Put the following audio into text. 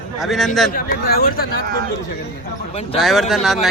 अभिनंदन. ड्रायव्हरचा नाद कोण करू शकत नाही. ड्रायव्हरचा नाद नाही.